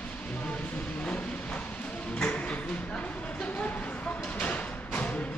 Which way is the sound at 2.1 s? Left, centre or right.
Left.